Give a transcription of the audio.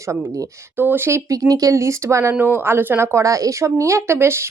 সব মিলিয়ে। তো সেই পিকনিকের লিস্ট বানানো, আলোচনা করা, এসব নিয়ে একটা বেশ।